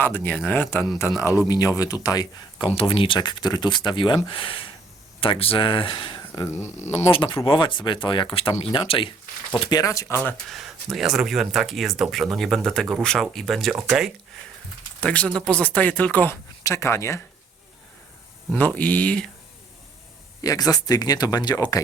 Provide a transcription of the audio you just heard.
Ładnie, nie? Ten aluminiowy tutaj kątowniczek, który tu wstawiłem. Także no, można próbować sobie to jakoś tam inaczej podpierać, ale no ja zrobiłem tak i jest dobrze. No nie będę tego ruszał i będzie ok. Także no pozostaje tylko czekanie. No i jak zastygnie, to będzie ok.